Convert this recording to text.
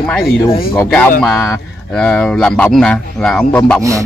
Máy đi luôn. Còn cái ông mà làm bọng nè, là ông bơm bọng nè.